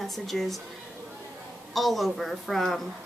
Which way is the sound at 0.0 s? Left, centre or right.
Centre.